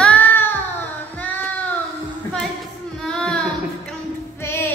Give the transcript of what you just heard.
Não, não, não faz isso não, fica muito feio.